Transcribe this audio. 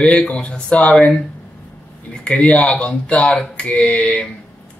Como ya saben, y les quería contar que